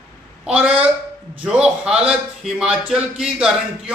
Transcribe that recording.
और जो हालत हिमाचल की गारंटियों।